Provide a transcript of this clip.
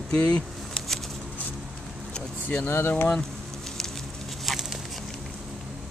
Okay, let's see another one.